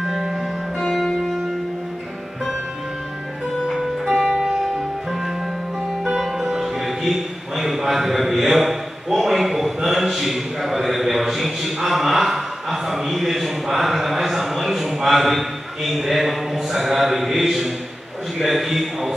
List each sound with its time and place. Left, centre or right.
0.0 s music: centre
0.7 s music: centre
4.0 s music: centre
4.4 s music: centre
6.2 s music: centre
16.7 s a man's voice: centre